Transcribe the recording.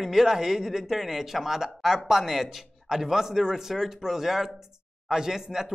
Primeira rede da internet, chamada ARPANET, Advanced Research Project Agency.